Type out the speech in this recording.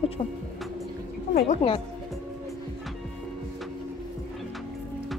Which one? What am I looking at?